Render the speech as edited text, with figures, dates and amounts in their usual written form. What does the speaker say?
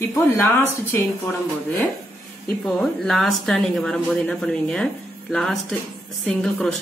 இப்போ last chain போடும்போது, இப்போ லாஸ்டா நீங்க வரும்போது என்ன பண்ணுவீங்க, லாஸ்ட் சிங்கிள்.